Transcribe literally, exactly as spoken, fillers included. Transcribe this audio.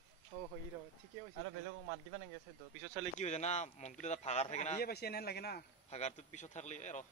অ হয় ৰ, ঠিকে কৈছে। আৰু বেলেগক মাত দিবা নেকি চাইডত? পিছত চালে কি হয় জানা, মনটোত এটা ভাগাৰ থাকে না। আহিয়ে পাইছে এনে লাগে না। ভাগাৰটোত পিছত থাকিলে এ ৰ।